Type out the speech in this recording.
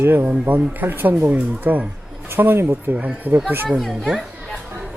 18,000동이니까 1,000원이 못 돼요. 한 990원 정도.